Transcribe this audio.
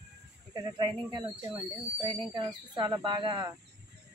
ఇక్కడ ట్రైనింగ్ అని వచ్చామండి. ట్రైనింగ్ అని వస్తే చాలా బాగా.